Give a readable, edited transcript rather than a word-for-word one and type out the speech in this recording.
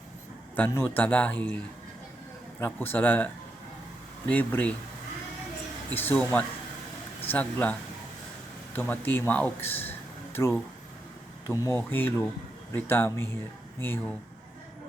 Ta no talahi rakusala libre isumat sagla tumatimaoks tru tumohilo rita miho.